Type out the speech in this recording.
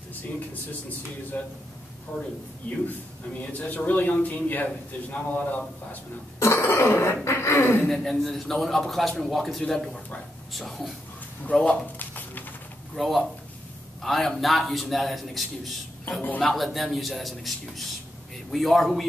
Is the inconsistency, is that part of youth? I mean, it's a really young team. There's not a lot of upperclassmen out there. And there's no one upperclassman walking through that door. Right. So, grow up. Grow up. I am not using that as an excuse. I will not let them use that as an excuse. We are who we